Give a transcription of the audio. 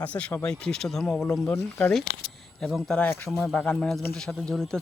আছে সবাই খ্রিস্ট ধর্ম অবলম্বনকারী এবং তারা একসময় বাগান ম্যানেজমেন্টের সাথে জড়িত।